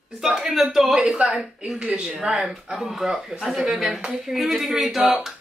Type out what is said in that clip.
Stuck in the dock. Wait, is that an English rhyme? I didn't grow up here, so I don't know. Hickory dickory dock.